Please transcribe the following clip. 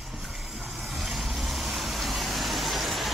(no speech)